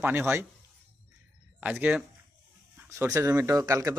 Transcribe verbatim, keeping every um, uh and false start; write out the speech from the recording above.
পানি হয়। আজকে সরষে জমিটা কালকে তো।